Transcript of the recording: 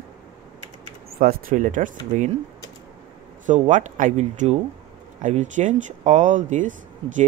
First three letters Rin. So what I will do, I will change all these J.